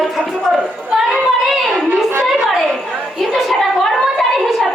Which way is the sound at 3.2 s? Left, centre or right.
Centre.